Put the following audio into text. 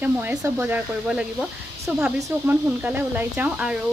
ময়ে চব বজাৰ কৰিব লাগিব। চ' ভাবিছোঁ অকণমান সোনকালে ওলাই যাওঁ আৰু।